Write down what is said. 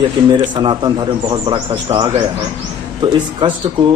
कि मेरे सनातन धर्म में बहुत बड़ा कष्ट आ गया है, तो इस कष्ट को।